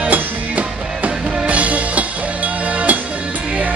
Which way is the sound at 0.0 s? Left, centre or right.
Right.